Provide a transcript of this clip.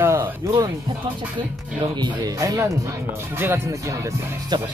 이런 패턴 체크? 이런 게 이제 잘만 입으면 구제 같은 느낌으로 됐을 때 진짜 멋있.